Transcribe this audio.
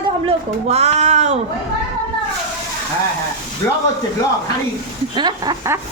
हम लोग को। वाओ। হ্যাঁ হ্যাঁ, ব্লগ হচ্ছে, ব্লগ হাড়ি।